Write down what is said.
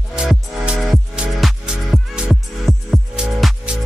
(no speech)